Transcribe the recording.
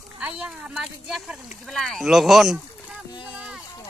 आया माबायदि जाथारगोन बिदिबालाय। लगन।